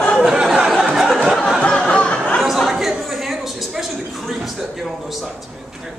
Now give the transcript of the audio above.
And I was like, I can't really handle shit, especially the creeps that get on those sites, man.